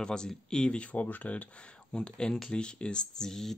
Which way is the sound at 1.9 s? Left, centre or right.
Centre.